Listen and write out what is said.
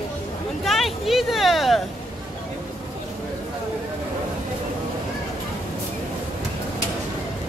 Und da ist jede.